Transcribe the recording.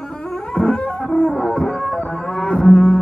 (no speech)